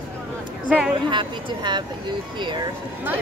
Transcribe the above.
So we're happy to have you here.